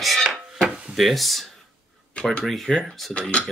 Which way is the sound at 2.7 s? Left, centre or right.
Centre.